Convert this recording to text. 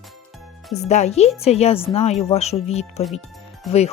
Здається, я знаю вашу відповідь. Ви